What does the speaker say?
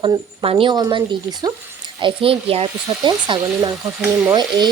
পানী অকণমান দি দিছোঁ। এইখিনি দিয়াৰ পিছতে ছাগলী মাংসখিনি মই এই।